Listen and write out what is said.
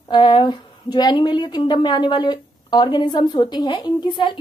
जो animalia kingdom में आने वाले ऑर्गेनिजम्स होते हैं इनकी सेल